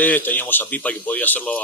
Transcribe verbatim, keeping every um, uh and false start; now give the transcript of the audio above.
Teníamos a Pipa que podía hacerlo.